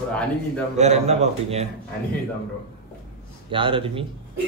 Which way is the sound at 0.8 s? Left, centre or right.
Right.